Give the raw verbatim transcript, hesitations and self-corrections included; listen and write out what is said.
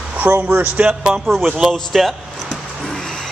Chrome rear step bumper with low step.